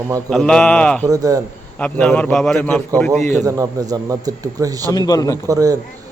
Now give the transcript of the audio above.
আল্লাহ করে দেন, আপনি আমার বাবারে মাফ করে দিয়ে যেন আপনি জান্নাতের টুকরা হিসেবে আমিন বলেন করেন।